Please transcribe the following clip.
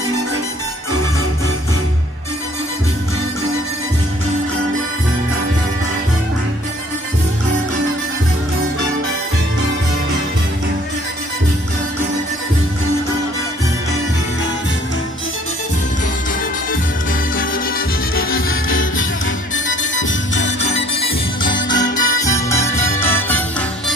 (no speech)